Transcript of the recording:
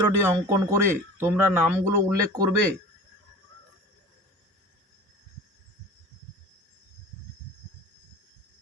চিত্রটি অঙ্কন করে তোমরা নামগুলো উল্লেখ করবে।